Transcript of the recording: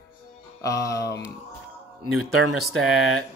New thermostat.